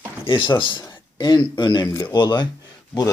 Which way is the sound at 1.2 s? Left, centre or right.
Left.